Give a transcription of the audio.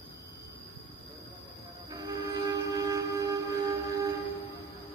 (no speech)